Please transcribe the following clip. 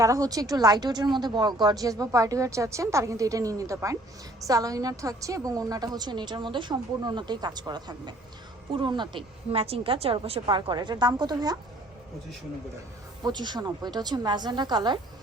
যারা হচ্ছে একটু লাইট ওয়েটের মধ্যে গর্জিয়াস বা পার্টি ওয়্যার চাচ্ছেন, তারা কিন্তু এটা নিয়ে নিতে পারেন। স্যালোইনার থাকছে এবং ওড়নাটা হচ্ছে নেটের মধ্যে, সম্পূর্ণ ওড়নাতেই কাজ করা থাকবে, পুরো ওড়নাতেই ম্যাচিং কাজ, চারপাশে পার করা। এটার দাম কত ভাইয়া? 2590 টাকা। 2590। এটা হচ্ছে ম্যাজেন্ডা কালার।